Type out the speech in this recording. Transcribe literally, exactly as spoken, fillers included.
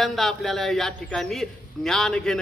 आपल्याला या ठिकाणी ज्ञान घेणं.